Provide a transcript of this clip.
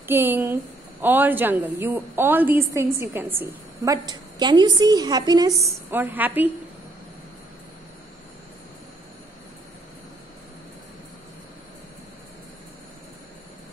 King or jungle. You all these things you can see. But can you see happiness or happy?